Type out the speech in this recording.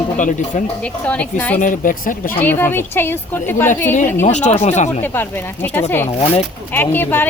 Totally different. দেখতে অনেক nice. পিছনের ব্যাক সাইড, এটা সামনের। যেভাবে ইচ্ছা ইউজ করতে পারবে, এগুলো actually এগুলো কিন্তু নষ্ট হওয়ার কোনো চান্স নাই। করতে পারবে না, ঠিক আছে? নষ্ট করতে পারবে না, অনেক একেবারে।